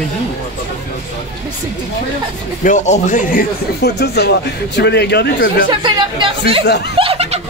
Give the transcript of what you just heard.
Mais c'est dégueulasse. Mais en vrai, les photos, ça va. Tu vas les regarder, tu vas faire. Je vais les regarder. C'est ça.